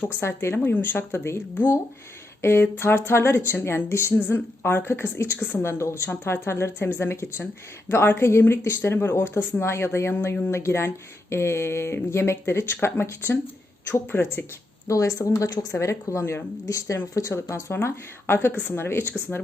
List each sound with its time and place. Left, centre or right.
0.2 s speech: left
14.8 s speech: left